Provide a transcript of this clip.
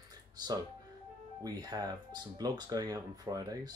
So we have some blogs going out on Fridays.